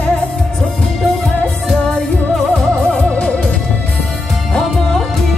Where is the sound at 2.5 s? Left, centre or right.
Left.